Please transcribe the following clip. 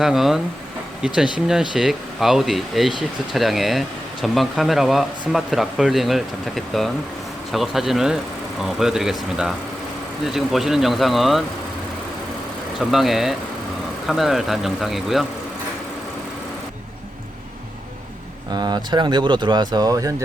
영상은 2010년식 아우디 A6 차량의 전방 카메라와 smart lock folding을 장착했던 작업 사진을 보여드리겠습니다. 현재 지금 보시는 영상은 전방에 카메라를 단 영상이고요. 차량 내부로 들어와서 현재